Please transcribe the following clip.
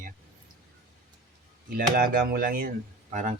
Ilalaga mo lang yan. Parang